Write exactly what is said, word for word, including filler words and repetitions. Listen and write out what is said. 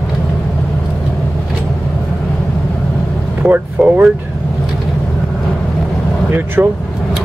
Port forward, neutral.